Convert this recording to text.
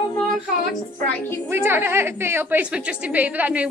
Oh my God, it's breaking. We don't know how to feel, but it's with Justin Bieber, that new